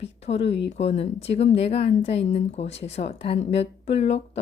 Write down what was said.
빅토르 위고는 지금 내가 앉아 있는 곳에서 단 몇 블록.